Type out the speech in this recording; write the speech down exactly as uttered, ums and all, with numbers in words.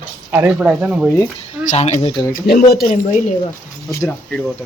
అరే, ఇప్పుడైతే నువ్వు పోయి చాలా పెట్టు పెట్టు. నేను పోతా, నేను పోయి లేవా. వద్దురా, ఇటు పోతా.